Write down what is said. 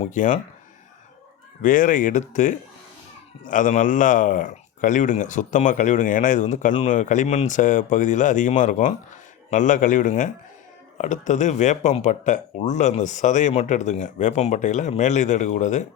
முக்கியம். வேரை எடுத்து அதை நல்லா கழுவிடுங்க, சுத்தமாக கழுவிடுங்க. ஏன்னா இது வந்து களிமண் பகுதியில் அதிகமாக இருக்கும். நல்லா கழுவிடுங்க. அடுத்தது வேப்பம்பட்டை, உள்ளே அந்த சதையை மட்டும் எடுத்துங்க. வேப்பம்பட்டையில் மேலே இதை எடுக்கக்கூடாது.